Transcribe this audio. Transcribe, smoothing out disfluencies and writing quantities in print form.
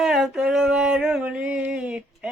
તલવાર મળી.